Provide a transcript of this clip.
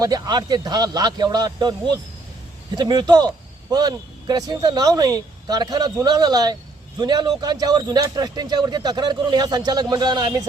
मध्ये 8 ते 10 लाख एवढा टन ऊस इथं मिळतो, पण क्रशिंगचं नाव नाही. कारखाना जुना झाला आहे. जुन्या लोकांच्यावर, जुन्या ट्रस्टींच्यावरती तक्रार करून ह्या संचालक मंडळानं आम्ही.